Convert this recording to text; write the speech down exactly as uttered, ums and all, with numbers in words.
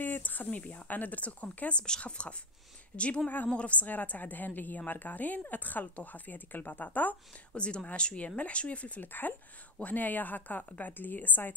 تخدمي بها. أنا درت لكم كاس باش خف خف. تجيبوا معاه مغرف صغيرة تاع دهان اللي هي مارغرين، تخلطوها في هذيك البطاطا وتزيدوا معاها شوية ملح، شوية فلفل كحل. وهنايا هكا بعد لي صاي.